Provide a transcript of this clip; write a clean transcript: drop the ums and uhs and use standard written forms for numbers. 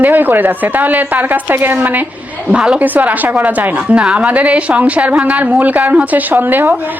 সন্দেহই করে যাচ্ছে, তাহলে তার কাছ থেকে মানে ভালো কিছু আর আশা করা যায় না। না, আমাদের এই সংসার ভাঙার মূল কারণ হচ্ছে সন্দেহ।